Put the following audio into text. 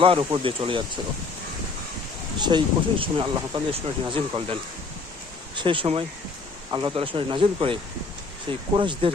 গলার উপর দিয়ে চলে যাচ্ছিল। সেই কঠিন সময় আল্লাহ তাআলা এই সূরাটি নাজিল করলেন। সেই সময় আল্লাহ তাআলা সূরাটি নাজিল করে সেই কুরাইশদের।